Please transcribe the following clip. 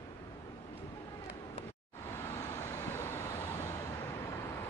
(no speech)